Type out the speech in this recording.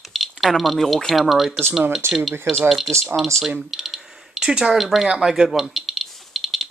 And I'm on the old camera right this moment too, because I just honestly am too tired to bring out my good one.